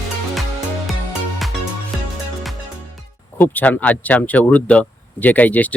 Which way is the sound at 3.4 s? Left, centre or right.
Centre.